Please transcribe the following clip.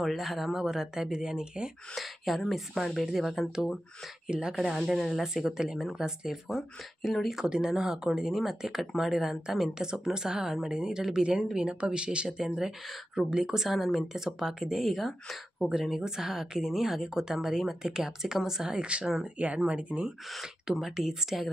ಒಳ್ಳೆ ಆರಾಮ ಬರುತ್ತೆ ಬಿರಿಯಾನಿಗೆ. ಯಾರೂ ಮಿಸ್ ಮಾಡಬೇಡ್ದು. ಇವಾಗಂತೂ ಎಲ್ಲ ಕಡೆ ಆನ್ಲೈನಲ್ಲೆಲ್ಲ ಸಿಗುತ್ತೆ lemon grass leaf. ಇಲ್ಲಿ ನೋಡಿ ಪುದೀನನೂ ಹಾಕ್ಕೊಂಡಿದ್ದೀನಿ ಮತ್ತು ಕಟ್ ಮಾಡಿರೋ ಅಂಥ ಮೆಂತ್ಯ ಸೊಪ್ಪನ್ನು ಸಹ ಆ್ಯಡ್ ಮಾಡಿದ್ದೀನಿ. ಇದರಲ್ಲಿ ಬಿರಿಯಾನಿ ಏನಪ್ಪ ವಿಶೇಷತೆ ಅಂದರೆ ರುಬ್ಲಿಕ್ಕೂ ಸಹ ನಾನು ಮೆಂತ್ಯ ಸೊಪ್ಪು ಹಾಕಿದ್ದೆ, ಈಗ ಒಗ್ಗರಣೆಗೂ ಸಹ ಹಾಕಿದ್ದೀನಿ. ಹಾಗೆ ಕೊತ್ತಂಬರಿ ಮತ್ತು ಕ್ಯಾಪ್ಸಿಕಮು ಸಹ ಎಕ್ಸ್ಟ್ರಾ ನಾನು ಆ್ಯಡ್ ಮಾಡಿದ್ದೀನಿ. ತುಂಬ ಟೇಸ್ಟಿಯಾಗಿರುತ್ತೆ.